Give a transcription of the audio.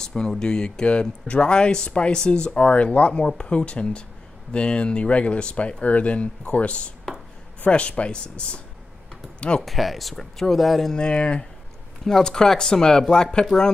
Spoon will do you good. Dry spices are a lot more potent than the regular spice, or than, of course, fresh spices. Okay, so we're gonna throw that in there. Now let's crack some black pepper on.